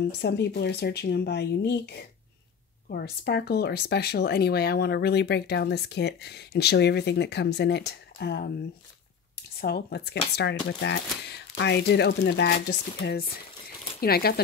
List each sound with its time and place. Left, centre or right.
0.0 s speech: left
9.6 s speech: left